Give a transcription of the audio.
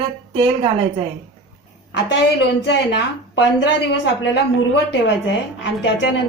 तेल घालायचं आहे. आता हे लोणचं आहे ना 15 दिवस आपल्याला मुरवत ठेवायचं आहे आणि त्याच्यानंतर.